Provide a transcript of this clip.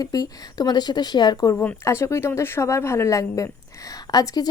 তোমাদের সাথে শেয়ার করব। আশা করি তোমাদের সবার ভালো লাগবে। আজকে।